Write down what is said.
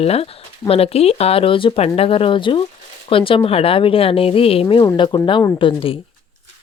మనకి ఆ రోజు పండగ రోజు కొంచెం హడావిడి అనేది ఏమీ ఉండకుండా ఉంటుంది.